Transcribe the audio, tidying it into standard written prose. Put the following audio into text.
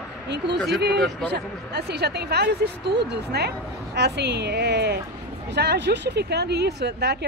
Inclusive, ajudar, já tem vários estudos, né? Assim, já justificando isso, da